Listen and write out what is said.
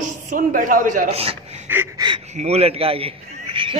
सुन बैठा बेचारा। मुंह लटका के।